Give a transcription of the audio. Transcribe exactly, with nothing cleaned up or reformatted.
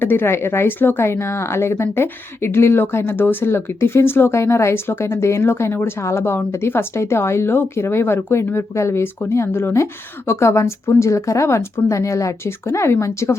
రై రైస్లోకైనా లేదంటే ఇడ్లీలోకైనా, దోశల్లోకి, టిఫిన్స్లోకైనా, రైస్లోకైనా, దేనిలోకైనా కూడా చాలా బాగుంటుంది. ఫస్ట్ అయితే ఆయిల్లో ఒక ఇరవై వరకు ఎండుమిరపకాయలు వేసుకొని అందులోనే ఒక వన్ స్పూన్ జీలకర్ర, వన్ స్పూన్ ధనియాలు యాడ్ చేసుకొని అవి మంచిగా.